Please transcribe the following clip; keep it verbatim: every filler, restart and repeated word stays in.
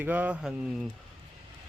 한.